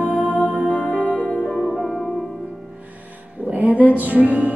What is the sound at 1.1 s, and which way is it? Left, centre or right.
Music, left.